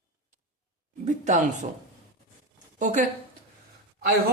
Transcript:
বৃত্তাংশ। Okay, I hope.